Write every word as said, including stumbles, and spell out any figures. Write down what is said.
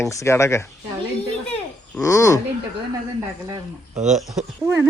Thanks കാർഡൊക്കെ. ഉം. അതെ.